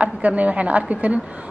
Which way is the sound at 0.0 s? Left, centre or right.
Right.